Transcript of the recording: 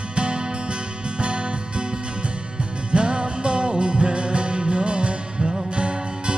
And I'm open your clothes.